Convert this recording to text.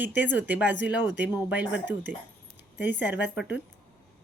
इथेच होते, बाजूला होते, मोबाईलवरती होते, तरी सर्वात पटून.